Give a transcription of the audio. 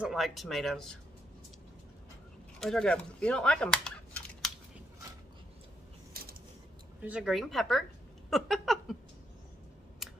Like tomatoes. Those are good. You don't like them. Here's a green pepper.